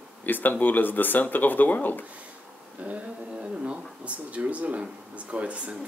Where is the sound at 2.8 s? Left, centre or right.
Right.